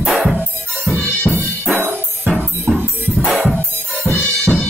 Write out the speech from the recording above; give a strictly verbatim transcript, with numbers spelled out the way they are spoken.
(no speech)